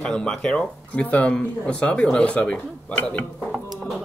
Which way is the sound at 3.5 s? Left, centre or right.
Centre.